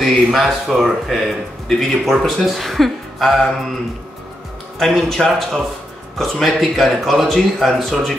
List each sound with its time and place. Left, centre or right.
0.0 s speech: centre
4.7 s speech: centre